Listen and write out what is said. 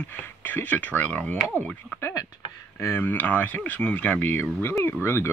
teaser trailer. Whoa, look at that. I think this movie's gonna be really, really good.